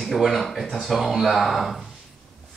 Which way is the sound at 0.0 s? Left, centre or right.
Centre.